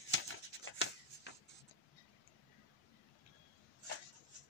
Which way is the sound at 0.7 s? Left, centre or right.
Left.